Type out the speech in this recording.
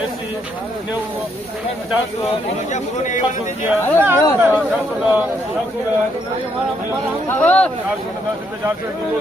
80, 90, 400, 400 રૂપિયા, 410, 410, 410 રૂપિયા, 400.